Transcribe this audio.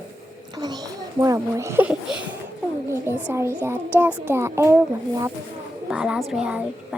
အမလေးမောတော့မောတယ်အဲ့လိုနဲ့ပဲစာရီက test က error မများပါလားဆိုရဟာ။